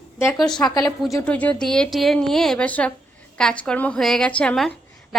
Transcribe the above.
দেখো সকালে পুজো টুজো দিয়ে টিয়ে নিয়ে এবার সব কাজকর্ম হয়ে গেছে আমার।